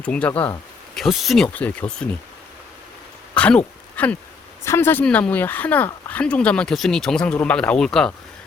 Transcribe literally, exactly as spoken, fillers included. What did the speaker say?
종자가 겨순이 없어요. 겨순이. 간혹 한 삼사십 나무에 하나, 한 종자만 겨순이 정상적으로 막 나올까?